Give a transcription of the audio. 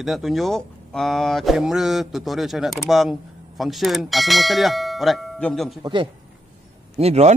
Kita nak tunjuk kamera, tutorial cara nak terbang, function, semua sekali lah. Alright, jom jom. Okey. Ini drone.